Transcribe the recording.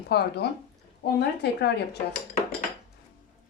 Pardon. Onları tekrar yapacağız.